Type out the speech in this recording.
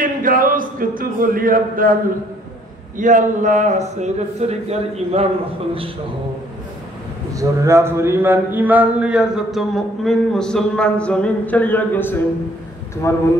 Gauss Qutub ওলি আবদাল, ইয়া আল্লাহ, সৈর তরিকার ইমাম অকল সহ জররা পরিমাণ ইমান লইয়া যত মুমিন মুসলমান জমিন ছাড়িয়া গেছইন, তুমার বন্দা